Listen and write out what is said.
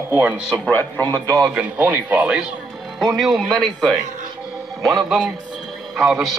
Worn soubrette from the Dog and Pony Follies, who knew many things. One of them, how to